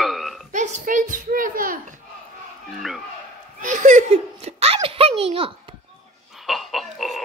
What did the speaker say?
Best friends forever. No. I'm hanging up.